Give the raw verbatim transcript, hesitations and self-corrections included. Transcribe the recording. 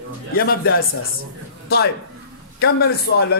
يا مبدأ أساسي. طيب كمل السؤال.